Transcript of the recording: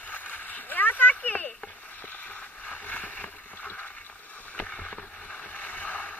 Já taky.